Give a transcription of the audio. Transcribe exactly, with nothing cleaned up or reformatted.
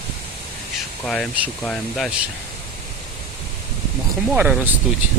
Шукаємо, шукаємо далі. Мухомори ростуть.